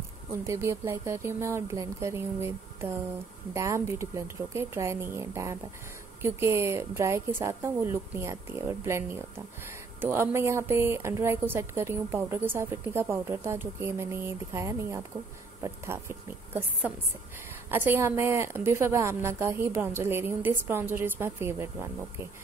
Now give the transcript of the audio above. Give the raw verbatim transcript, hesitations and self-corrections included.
उन पर भी अप्लाई कर रही हूँ मैं और ब्लेंड कर रही हूँ with damp beauty blender, okay? Dry नहीं है, डैम्प है, क्योंकि ड्राई के साथ ना वो लुक नहीं आती है और ब्लेंड नहीं होता। तो अब मैं यहाँ पे अंडर आई को सेट कर रही हूँ पाउडर के साथ। फिटमी का पाउडर था, जो कि मैंने दिखाया नहीं आपको, बट था फिटमी, कसम से। अच्छा, यहाँ मैं ब्यूटीफाई बाय आमना का ही ब्राउन्जर ले रही हूँ। This bronzer is my favourite one, okay?